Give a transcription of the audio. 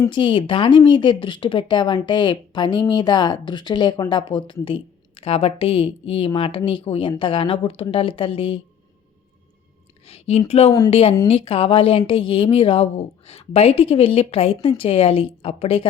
దాని మీదే దృష్టి పెట్టావంటే పని మీద దృష్టి లేకుండా పోతుంది. కాబట్టి ఈ మాట నీకు ఎంతగానో గుర్తుండాలి తల్లి. ఇంట్లో ఉండి అన్నీ కావాలి అంటే ఏమీ రావు. బయటికి వెళ్ళి ప్రయత్నం చేయాలి. అప్పుడే.